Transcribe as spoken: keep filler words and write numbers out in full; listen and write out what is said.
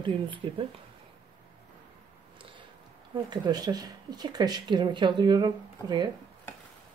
Gördüğünüz gibi. Arkadaşlar iki kaşık irmik alıyorum buraya.